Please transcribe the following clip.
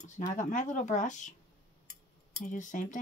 So now I got my little brush. I do the same thing.